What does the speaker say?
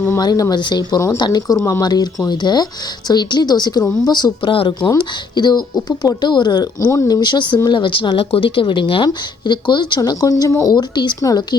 மாதிரி நம்ம இதை செய்ய போகிறோம். தண்ணி குருமா மாதிரி இருக்கும் இது. ஸோ இட்லி தோசைக்கு ரொம்ப சூப்பராக இருக்கும். இது உப்பு போட்டு ஒரு 3 நிமிஷம் சிம்மில் வச்சு நல்லா கொதிக்க விடுங்க. இது கொதிச்சோன்னே கொஞ்சமாக 1 டீஸ்பூன் அளவுக்கு.